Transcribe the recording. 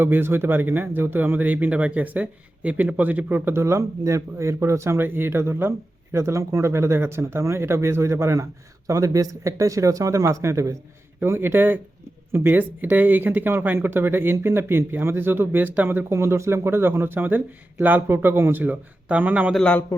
Base হইতে পারে কিনা, যেহেতু আমাদের এই পিনটা বাকি আছে। এই পিনটা পজিটিভ প্রোবটা ধরলাম, এরপরে হচ্ছে আমরা এটা ধরলাম, এটা ধরলাম, কোনোটা ভ্যালু দেখাচ্ছে না, তার মানে এটা বেস হইতে পারে না। তো আমাদের বেস একটাই, সেটা হচ্ছে আমাদের মাঝখানে একটা বেস, এবং এটা বেস, এটা এইখান থেকে আমরা ফাইন্ড করতে হবে এটা এনপিএন না পিএনপি। আমাদের যেহেতু বেসটা আমাদের কমন ধরছিলাম করে যখন হচ্ছে আমাদের লাল প্রোবটা কমন ছিল, তার মানে আমাদের লাল।